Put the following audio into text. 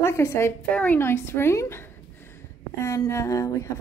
Like I say, very nice room. And we have